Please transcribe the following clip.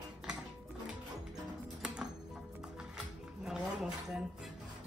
Now we're almost done.